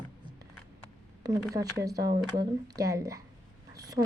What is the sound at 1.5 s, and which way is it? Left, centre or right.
Speech, centre.